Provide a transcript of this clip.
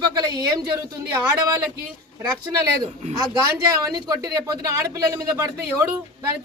చుట్టుపక్కల ఏం జరుగుతుంది? ఆడవాళ్ళకి రక్షణ లేదు. ఆ గాంజా అవన్నీ కొట్టి రేపొద్దున ఆడపిల్లల మీద పడితే ఎవడు దానికి?